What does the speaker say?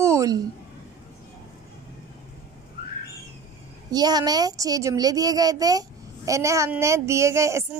ये हमें 6 जुमले दिए गए थे, इन्हें हमने दिए गए इसम।